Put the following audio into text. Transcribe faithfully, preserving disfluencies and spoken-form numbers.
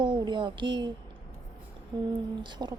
우리 아기. 음, 서럽.